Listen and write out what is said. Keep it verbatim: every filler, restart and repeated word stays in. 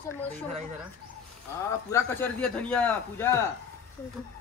इधर इधर। हाँ पूरा कचर दिया धनिया पूजा।